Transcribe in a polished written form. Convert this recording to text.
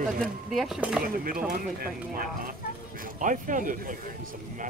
But the extra vision would probably freak me out. I found it like it was a massive.